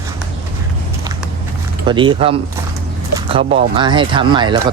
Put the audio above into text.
พอดีเขาบอกมาให้ทำใหม่แล้วก็